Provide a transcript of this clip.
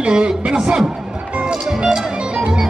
Bena Salu.